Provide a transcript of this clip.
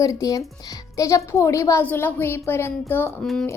करते. त्याच्या फोडी बाजूला होईपर्यंत.